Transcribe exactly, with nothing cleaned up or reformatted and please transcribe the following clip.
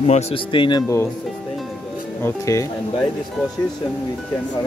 More sustainable. Sustainable. Okay. And by this position, we can.